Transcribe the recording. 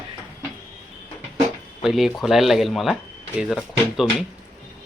पहिले हे खोलायला लागेल मला, ते जरा खोलतो मी.